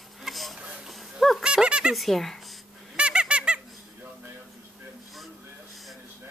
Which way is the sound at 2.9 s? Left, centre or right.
Centre.